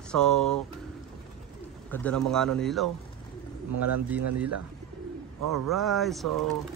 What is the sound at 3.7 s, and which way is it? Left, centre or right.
Speech, right.